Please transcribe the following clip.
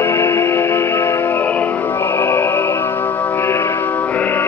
(no speech)